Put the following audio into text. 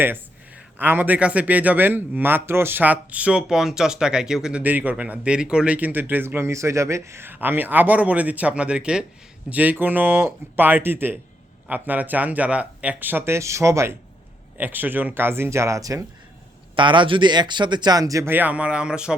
Dress আমাদের কাছে পেয়ে যাবেন মাত্র 750 টাকায়। কেউ কিন্তু দেরি করবে না, দেরি করলেই কিন্তু ড্রেসগুলো মিস হয়ে যাবে। আমি আবারও বলে দিচ্ছি আপনাদেরকে, যে কোনো পার্টিতে আপনারা চান, যারা একসাথে সবাই 100 জন কাজিন যারা আছেন, তারা যদি একসাথে চান যে ভাইয়া আমরা সব।